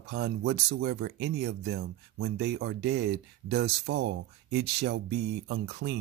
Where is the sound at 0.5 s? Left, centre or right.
Right.